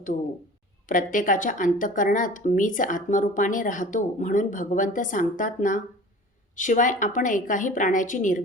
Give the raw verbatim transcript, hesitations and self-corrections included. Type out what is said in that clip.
प्रत्येकाच्या अंतःकरणात मीच आत्मरूपाने राहतो म्हणून भगवंत सांगतात ना? शिवाय आपण एकाही प्राण्याची निर्.